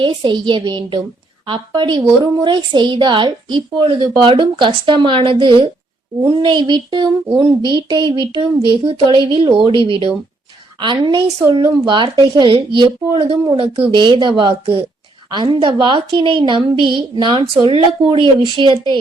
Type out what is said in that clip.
செய்ய வேண்டும். அப்படி ஒரு முறை செய்தால் இப்பொழுது படும் கஷ்டமானது உன்னை விட்டும் உன் வீட்டை விட்டும் வெகு தொலைவில் ஓடிவிடும். அன்னை சொல்லும் வார்த்தைகள் எப்பொழுதும் உனக்கு வேத வாக்கு. அந்த வாக்கினை நம்பி நான் சொல்லக்கூடிய விஷயத்தை.